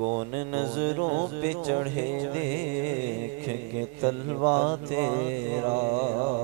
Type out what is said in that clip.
कौन नजरों पे चढ़े देख के तलवा तेरा।